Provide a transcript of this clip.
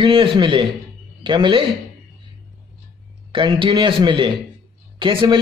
Continuous मिले। क्या मिले? कंटिन्यूअस मिले। कैसे मिले?